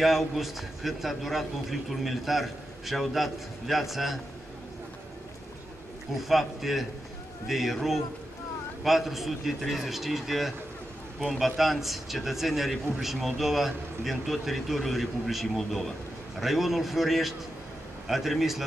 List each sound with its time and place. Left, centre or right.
0.0 s a man's voice: centre
6.2 s a man's voice: centre